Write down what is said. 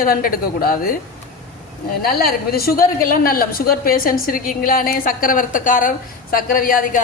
தண்டு எடுக்கக்கூடாது. நல்லா இருக்கும். இது சுகருக்கெல்லாம் நல்ல. சுகர் பேஷண்ட்ஸ் இருக்கீங்களானே, சக்கரை வருத்தக்காரர், சக்கரை வியாதிக்காரர்.